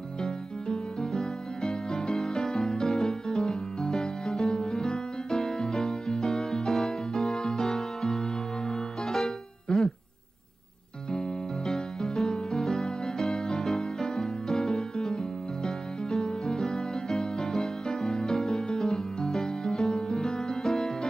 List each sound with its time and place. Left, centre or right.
0.2 s music: centre
11.1 s music: left
11.7 s music: centre